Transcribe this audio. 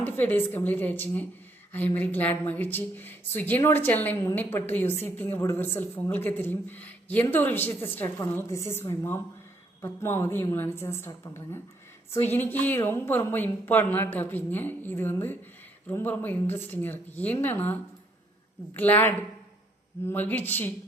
25 days complete ஆயிடுச்சுங்க. I am very glad, மகிழ்ச்சி. So என்னோட சேனலை முன்னை பற்றி யோசித்திங்க about your self. உங்களுக்கே தெரியும், எந்த ஒரு விஷயத்தை ஸ்டார்ட் பண்ணாலும் this is my mom Padmavathi, இவங்களை நினச்சி தான் ஸ்டார்ட் பண்ணுறாங்க. ஸோ இன்றைக்கி ரொம்ப ரொம்ப இம்பார்ட்டண்டான டாபிக்ங்க. இது வந்து ரொம்ப ரொம்ப இன்ட்ரெஸ்டிங்காக இருக்குது. என்னென்னா கிளாட், மகிழ்ச்சி.